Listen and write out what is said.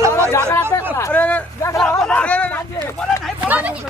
अरे।